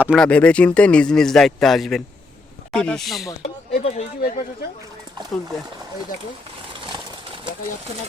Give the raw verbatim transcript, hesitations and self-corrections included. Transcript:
আপনারা ভেবে চিনতে নিজ নিজ দায়িত্বে আসবেন। আঠাশ নম্বর। এই পাশে, এই পাশে। তুলতে। এই দেখো, দেখা যাচ্ছে না।